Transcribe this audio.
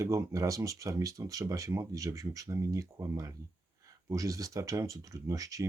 Dlatego razem z psalmistą trzeba się modlić, żebyśmy przynajmniej nie kłamali, bo już jest wystarczająco trudności.